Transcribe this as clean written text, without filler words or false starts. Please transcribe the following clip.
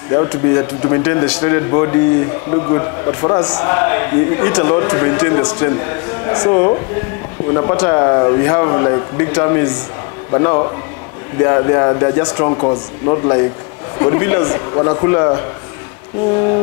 They have to maintain the shredded body, look good. But for us, we eat a lot to maintain the strength. So unapata we have like big tummies, but now they are just strong cause, not like bodybuilders wanakula.